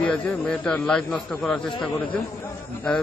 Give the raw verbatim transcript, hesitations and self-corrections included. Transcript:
আছে, মেয়েটার লাইফ নষ্ট করার চেষ্টা করেছে।